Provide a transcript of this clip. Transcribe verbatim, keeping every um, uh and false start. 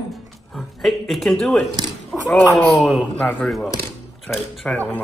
Hey, it can do it. Oh, not very well. Try it. Try it one more.